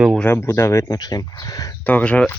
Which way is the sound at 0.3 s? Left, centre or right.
Left.